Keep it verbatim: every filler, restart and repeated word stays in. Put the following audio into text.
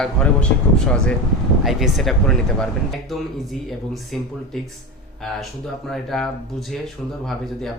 ঘরে বসে খুব সহজে IPS set up করে নিতে পারবেন। একদম ইজি এবং সিম্পল টিপস। শুধু আপনারা এটা বুঝে সুন্দরভাবে যদি।